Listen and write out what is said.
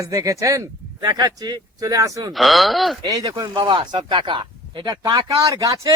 দেখেছেন? দেখাচ্ছি, চলে আসুন। এই দেখুন বাবা, সব টাকা। এটা টাকার গাছে।